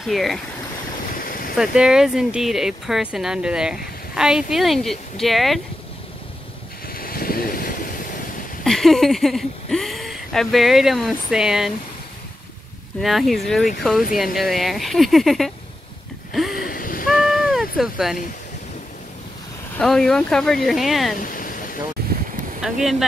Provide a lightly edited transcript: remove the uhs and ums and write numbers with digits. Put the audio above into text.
Here. But there is indeed a person under there. How are you feeling, Jared? I buried him with sand. Now he's really cozy under there. Ah, that's so funny. Oh, you uncovered your hand. I'm getting back.